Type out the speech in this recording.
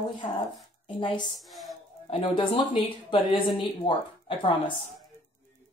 We have a nice, I know it doesn't look neat, but it is a neat warp, I promise.